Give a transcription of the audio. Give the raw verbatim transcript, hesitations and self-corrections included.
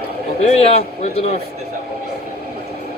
Here we are, we're at the north.